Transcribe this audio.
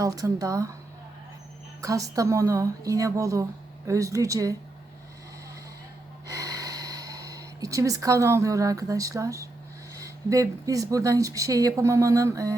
Altında Kastamonu, İnebolu, Özlüce. İçimiz kan ağlıyor arkadaşlar. Ve biz buradan hiçbir şey yapamamanın.